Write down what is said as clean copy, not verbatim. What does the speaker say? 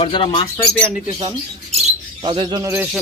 আর যারা master pair নিতে চান তাদের জন্য রয়েছে।